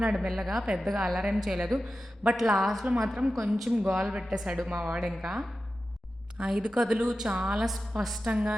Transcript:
మెల్లగా, పెద్దగా అల్లరేం చేయలేదు. బట్ లాస్ట్లో మాత్రం కొంచెం గోల పెట్టేశాడు మా వాడు. ఇంకా 5 కథలు చాలా స్పష్టంగా.